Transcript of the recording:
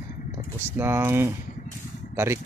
Tapos ng tarik.